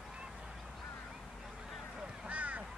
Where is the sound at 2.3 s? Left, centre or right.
Right.